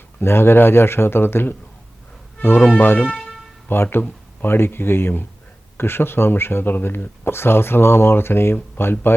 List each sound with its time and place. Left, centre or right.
0.2 s speech: left
2.6 s speech: left
3.1 s music: centre
3.7 s speech: left